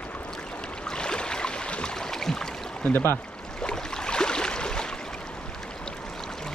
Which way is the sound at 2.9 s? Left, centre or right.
Left.